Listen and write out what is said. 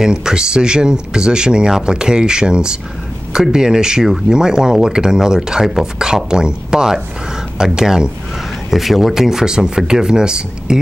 In precision positioning applications, could be an issue. You might want to look at another type of coupling, but again, if you're looking for some forgiveness,